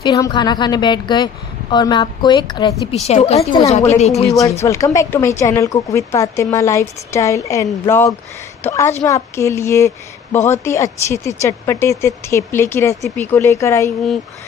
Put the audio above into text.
फिर हम खाना खाने बैठ गए और मैं आपको एक रेसिपी शेयर करती हूँ, जाके देख लीजिए। Welcome back to my channel cook with Fatima lifestyle and vlog. तो आज मैं आपके लिए बहुत ही अच्छी सी चटपटे से थेपले की रेसिपी को लेकर आई हूँ।